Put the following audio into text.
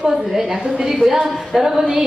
것을 약속드리고요. 여러분이.